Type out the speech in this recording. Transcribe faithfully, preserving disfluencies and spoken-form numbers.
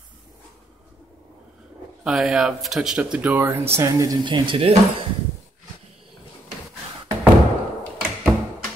I have touched up the door and sanded and painted it.